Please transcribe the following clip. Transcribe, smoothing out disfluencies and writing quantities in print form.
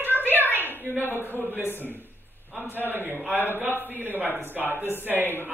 Interfering! You never could listen. I'm telling you, I have a gut feeling about this guy, the same.